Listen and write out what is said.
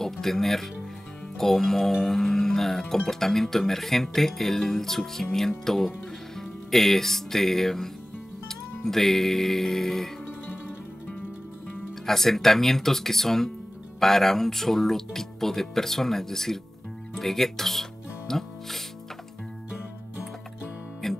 Obtener como un comportamiento emergente el surgimiento de asentamientos que son para un solo tipo de persona, es decir, de guetos, ¿no?